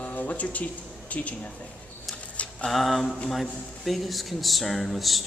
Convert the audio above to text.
What's your teaching ethic? My biggest concern with